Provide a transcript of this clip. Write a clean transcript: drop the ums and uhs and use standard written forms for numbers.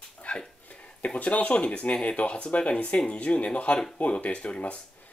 はい。で、こちらの商品ですね、発売が2020年の春を予定しております。